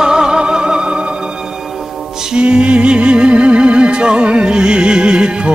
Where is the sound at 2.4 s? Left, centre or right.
Right.